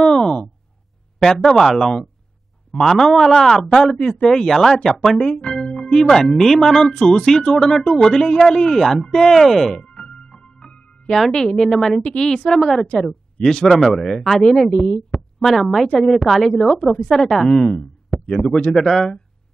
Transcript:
పెద్దవాళ్ళం మనం అలా అర్థాలు తీస్తే ఎలా చెప్పండి? ఇవన్నీ మనం చూసి చూడనట్టు వదిలేయాలి అంతే. ఏమండి, నిన్న మన ఇంటికి ఈశ్వరమ్మ గారు వచ్చారు. ఈశ్వరమ్మ ఎవరే? అదేనండి, మన అమ్మాయి చదివిన కాలేజీలో ప్రొఫెసర్ అట. ఎందుకు వచ్చిందట?